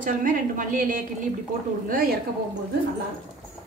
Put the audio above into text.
வச்சாலுமே 2 மல்லி இலையை கிள்ளி இப்படி போட்டு விடுங்க. இறக்க போகும்போது நல்லாயிருக்கும்.